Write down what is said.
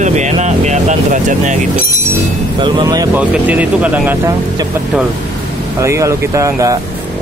Lebih enak kelihatan derajatnya gitu. Kalau mamanya baut kecil itu kadang-kadang cepet dol, apalagi kalau kita nggak.